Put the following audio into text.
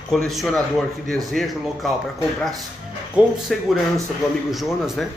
Colecionador que deseja um local para comprar com segurança do amigo Jonas, né?